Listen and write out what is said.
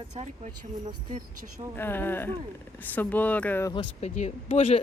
Церква чи монастир, чи що воно, я не знаю. Собор, господі, Боже,